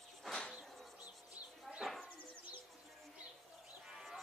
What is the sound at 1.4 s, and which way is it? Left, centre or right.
Bird, right.